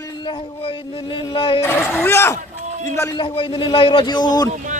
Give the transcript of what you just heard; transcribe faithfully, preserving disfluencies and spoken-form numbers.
Lillahi wa inna ilaihi raji'un. Innalillahi wa inna ilaihi raji'un.